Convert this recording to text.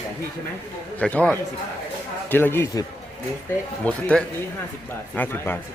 ของพี่ใช่ไหม ไก่ทอด 20 บาท ชิ้นละ20 หมูสเต๊ะ หมูสะเต๊ะ นี้50 บาท 50 บาท